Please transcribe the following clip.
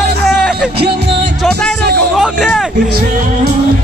Chotaire, kongom le.